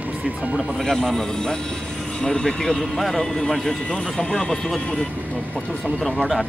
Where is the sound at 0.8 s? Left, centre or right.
Centre.